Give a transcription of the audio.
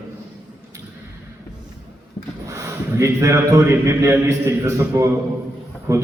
В літературі Біблія містить високо.